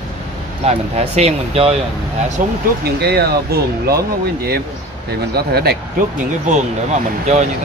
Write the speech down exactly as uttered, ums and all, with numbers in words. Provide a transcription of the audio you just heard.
Này mình thả sen mình chơi, mình thả súng trước những cái vườn lớn đó quý anh chị em, thì mình có thể đặt trước những cái vườn để mà mình chơi như thế.